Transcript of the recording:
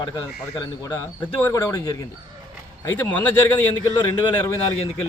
పథకాలన్నీ కూడా ప్రతి ఒక్కరు కూడా ఇవ్వడం జరిగింది. అయితే మొన్న జరిగిన ఎన్నికల్లో 2024 ఎన్నికల్లో.